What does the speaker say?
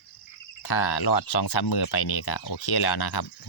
ถ้ารอด2-3 มื้อไปนี่ก็โอเคแล้วนะครับ